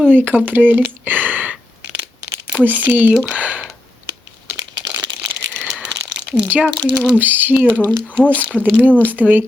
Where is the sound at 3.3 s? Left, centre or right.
Right.